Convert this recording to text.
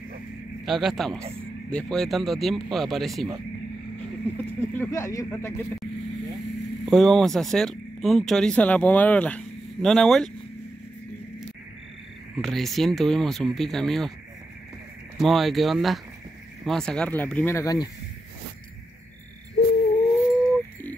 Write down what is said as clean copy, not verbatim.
Acá estamos. Después de tanto tiempo aparecimos. No tiene lugar, Diego, hasta que te... Hoy vamos a hacer un chorizo a la pomarola. ¿No, Nahuel? Recién tuvimos un pique, amigos. Vamos a ver qué onda. Vamos a sacar la primera caña. Uy.